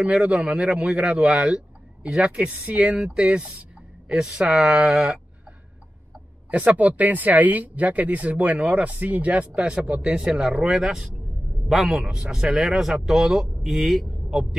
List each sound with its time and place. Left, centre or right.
0.0 s speech: centre
4.1 s speech: centre
6.5 s speech: right; by 14.5 s centre